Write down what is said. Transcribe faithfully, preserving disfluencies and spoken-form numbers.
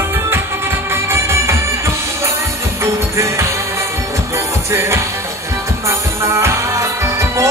ยุ่งเลยยุ่งกรุงเทพ โยเชฟ นักหนา